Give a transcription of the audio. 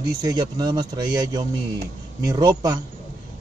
Dice ella, pues nada más traía yo mi ropa.